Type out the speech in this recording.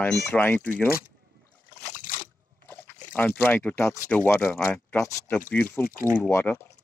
I'm trying to touch the water. I touched the beautiful cool water.